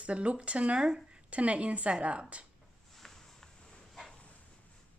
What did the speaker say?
The loop turner, turn it inside out.